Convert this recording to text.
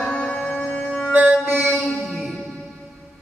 النبي.